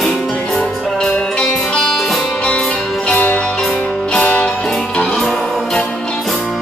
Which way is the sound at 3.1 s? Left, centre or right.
Left.